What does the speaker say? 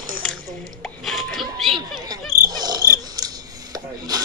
当中。